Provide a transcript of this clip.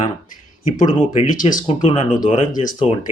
ఇప్పుడు నువ్వు పెళ్లి చేసుకుంటూ నన్ను దూరం చేస్తూ ఉంటే.